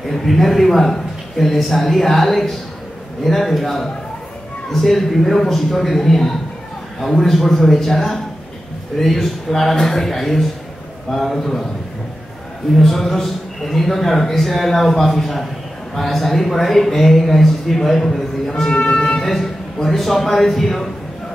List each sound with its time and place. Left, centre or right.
0.1 s a man's voice: centre
12.7 s a man's voice: centre